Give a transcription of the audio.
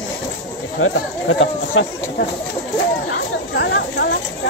Khởi tập, khởi tập.